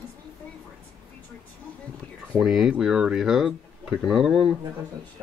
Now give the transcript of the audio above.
28 we already had. Pick another one.